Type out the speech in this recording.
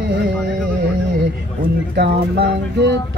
उनका मंगता।